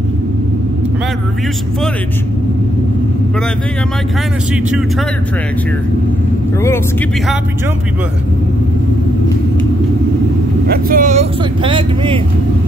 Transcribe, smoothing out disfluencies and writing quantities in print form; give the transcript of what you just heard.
I might review some footage, but I think I might kind of see two tire tracks here. They're a little skippy, hoppy, jumpy, but that's looks like pad to me.